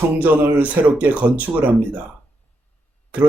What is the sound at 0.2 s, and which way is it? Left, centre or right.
A man's voice, right.